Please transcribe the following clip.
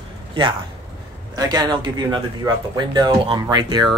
Yeah. Again, I'll give you another view out the window. Right there